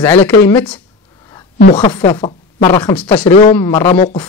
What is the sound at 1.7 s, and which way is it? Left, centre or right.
Speech, centre.